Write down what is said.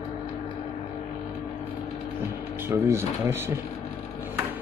So this is the IC.